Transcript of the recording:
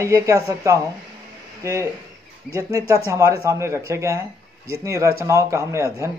ये कह सकता हूँ कि जितने तथ्य हमारे सामने रखे गए हैं, जितनी रचनाओं का हमने अध्ययन।